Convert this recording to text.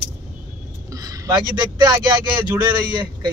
बाकी देखते हैं आगे आगे, जुड़े रहिए।